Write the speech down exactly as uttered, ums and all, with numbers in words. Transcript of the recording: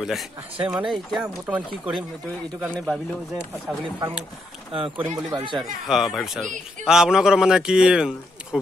আছে মানে এতিয়া বৰ্তমান কি কৰিম, এইটো এইটো কাৰণে ভাবিলো যে ছাগলী ফাৰ্ম কৰিম বুলি ভাবিছোঁ আৰু। হয়, ভাবিছে। আৰু আপোনালোকৰ মানে কি?